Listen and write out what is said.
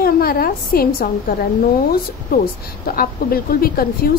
हमारा same sound कर रहा है, नोज टोज, तो आपको बिल्कुल भी कंफ्यूज।